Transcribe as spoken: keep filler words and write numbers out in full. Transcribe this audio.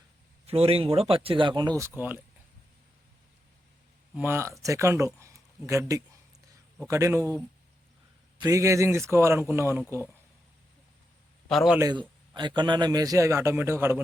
Flooring కూడా పచ్చి కాకుండా చూసుకోవాలి. మా సెకండ్ గడ్డి ఒకటి, నువ్వు ఫ్రీ గేజింగ్ తీసుకోవాలనుకున్నావు అనుకో, పర్వాలేదు, ఎక్కడైనా మేసి అవి ఆటోమేటిక్గా కడుపు.